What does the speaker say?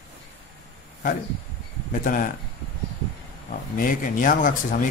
හරි. මෙතන මේක නියාමක අක්ෂ.